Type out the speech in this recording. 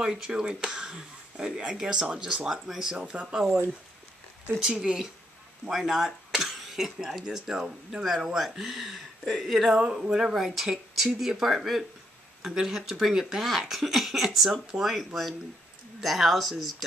Truly, I guess I'll just lock myself up. Oh, and the TV. Why not? I just know, no matter what. You know, whatever I take to the apartment, I'm going to have to bring it back at some point when the house is